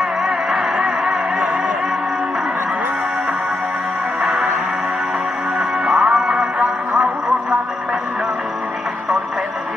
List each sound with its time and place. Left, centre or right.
0.2 s a sound: centre
4.2 s music: right
5.6 s music: centre
6.0 s music: right